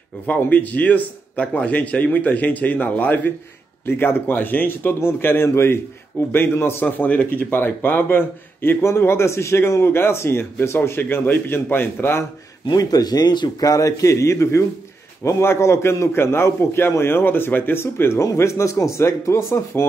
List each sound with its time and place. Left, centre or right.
0.3 s speech: left
12.6 s a man's voice: left